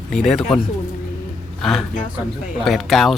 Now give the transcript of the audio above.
นี่เด้อทุกคน อ่ะ เดียวกันหรือเปล่า 89